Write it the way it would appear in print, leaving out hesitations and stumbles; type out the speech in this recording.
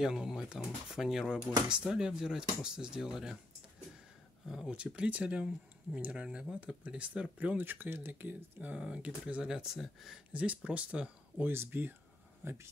Стену мы там фанеру обои не стали обдирать, просто сделали утеплителем, минеральной ватой, полиэстер, пленочкой для гидроизоляции. Здесь просто OSB обить.